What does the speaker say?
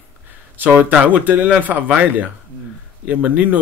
So e taua tele la le faavae lea. Ia manino.